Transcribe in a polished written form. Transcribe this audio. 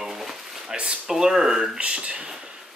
I splurged.